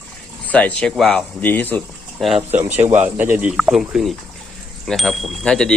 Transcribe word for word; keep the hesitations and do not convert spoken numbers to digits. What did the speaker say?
ใส่ check valve ดีที่สุดนะครับ เสริม check valve น่าจะดีเพิ่มขึ้นอีก นะครับผมน่าจะดี